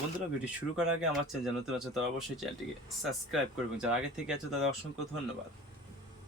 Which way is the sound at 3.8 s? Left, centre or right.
Centre.